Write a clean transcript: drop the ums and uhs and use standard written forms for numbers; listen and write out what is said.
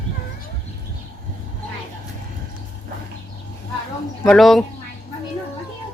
บ่ลง